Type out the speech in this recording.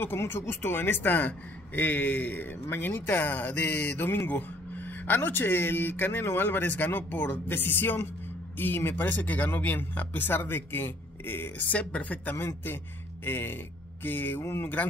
Con mucho gusto en esta mañanita de domingo. Anoche el Canelo Álvarez ganó por decisión y me parece que ganó bien, a pesar de que sé perfectamente que un gran